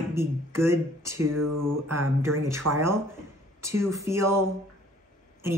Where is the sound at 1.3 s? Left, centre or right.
Right.